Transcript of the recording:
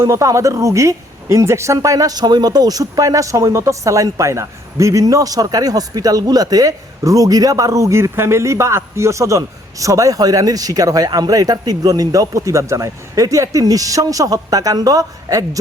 মতো আমাদের রুগী ইনজেকশন পায় না, সময় মতো ওষুধ পায় না, সময় মতো স্যালাইন পায় না। বিভিন্ন সরকারি হসপিটালগুলোতে রোগীরা বা রোগীর ফ্যামিলি বা আত্মীয় স্বজন সবাই হয়রানির শিকার হয়। আমরা এটার তীব্র নিন্দা ও প্রতিবাদ জানাই। এটি একটি নৃশংস হত্যাকাণ্ড।